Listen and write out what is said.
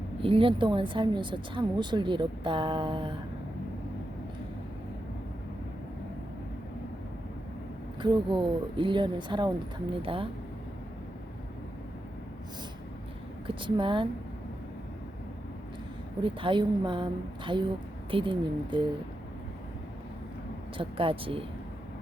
1년 동안 살면서 참 웃을 일 없다. 그러고 1년을 살아온 듯 합니다. 그치만 우리 다육맘, 다육 대디님들, 저까지.